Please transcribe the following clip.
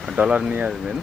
Dollar নিয়ে আসবেন।